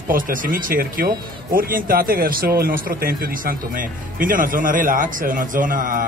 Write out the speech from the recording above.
Poste a semicerchio orientate verso il nostro tempio di San Tomé, quindi è una zona relax, è una zona